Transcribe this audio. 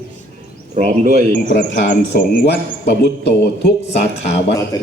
พร้อมด้วยประธานสงฆ์วัดประมุตโตทุกสาขาวัด